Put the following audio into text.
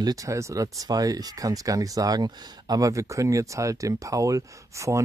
Liter ist oder zwei, ich kann es gar nicht sagen. Aber wir können jetzt halt dem Paul vorne